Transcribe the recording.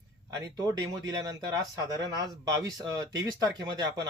आणि तो डेमो दिल्यानंतर आज साधारण आज 22 23 तारखेमध्ये आपण.